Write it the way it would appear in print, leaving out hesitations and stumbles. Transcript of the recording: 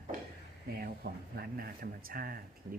แนวของล้านนาธรรมชาติ